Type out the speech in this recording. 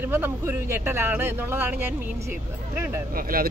വരുമ്പോൾ നമുക്കൊരു ഞെട്ടലാണ് എന്നുള്ളതാണ് ഞാൻ മീൻ ചെയ്തത്. അത്രേ ഉണ്ടായിരുന്നു. അല്ല, അത്.